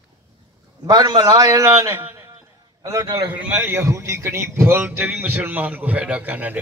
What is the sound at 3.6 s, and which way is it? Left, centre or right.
A man's voice, right.